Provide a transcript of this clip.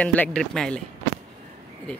Black drip में आए।